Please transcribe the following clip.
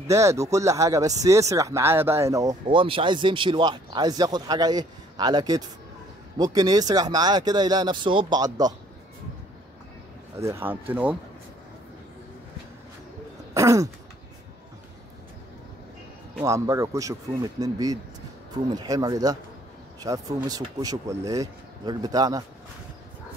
شداد وكل حاجة، بس يسرح معايا بقى هنا اهو، هو مش عايز يمشي لوحده، عايز ياخد حاجة إيه على كتفه. ممكن يسرح معايا كده يلاقي نفسه هوب عضها. ادي الحمامتين اهم. وعنبره كشك فيهم اتنين بيض، فيهم الحمري ده مش عارف فيهم أسود كشك ولا إيه غير بتاعنا.